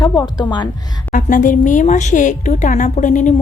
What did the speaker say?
বর্তমান। আপনাদের মে মাসে একটু টানাপোড়েনের।